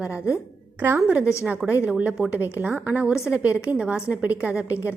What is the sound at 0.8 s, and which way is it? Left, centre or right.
Speech, right.